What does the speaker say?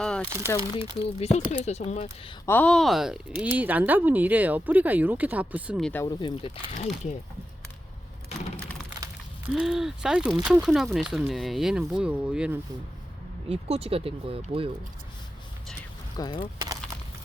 진짜 우리 그 미소토에서 정말 이 난다분이 이래요. 뿌리가 이렇게 다 붙습니다. 우리 고객님들 다 이렇게. 사이즈 엄청 큰 화분 했었네. 얘는 뭐요? 얘는 또 잎꽂이가 된 거예요. 뭐요? 자, 이거 볼까요?